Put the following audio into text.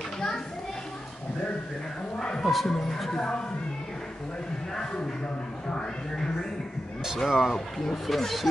Fascinante. Pinho francês.